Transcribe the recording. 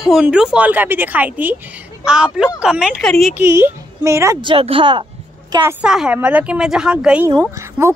Hundru fall का भी दिखाई थी। आप लोग कमेंट करिए कि मेरा जगह कैसा है, मतलब कि मैं जहाँ गई हूँ वो।